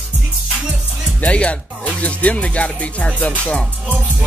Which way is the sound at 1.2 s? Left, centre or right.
Left.